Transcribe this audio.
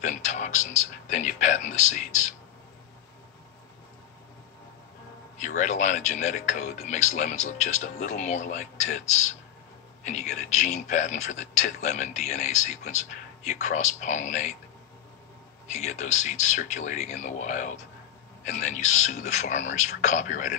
Then toxins, then you patent the seeds. You write a line of genetic code that makes lemons look just a little more like tits, and you get a gene patent for the tit lemon DNA sequence. You cross-pollinate, you get those seeds circulating in the wild, and then you sue the farmers for copyright.